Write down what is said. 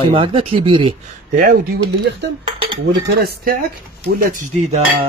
كيما هكذا تليبيريه يعاود يولي يخدم، وال presse تاعك ولات جديدة.